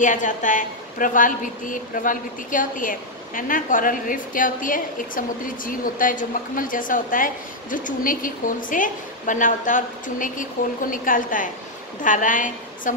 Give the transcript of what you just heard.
किया जाता है। प्रवाल भित्ति, प्रवाल भित्ति क्या होती है ना? कोरल रीफ क्या होती है? एक समुद्री जीव होता है जो मखमल जैसा होता है, जो चूने की खोल से बना होता है और चूने की खोल को निकालता है। धाराएं।